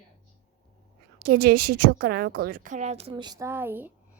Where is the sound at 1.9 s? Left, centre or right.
Right.